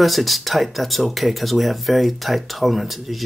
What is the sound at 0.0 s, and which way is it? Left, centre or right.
Speech, centre.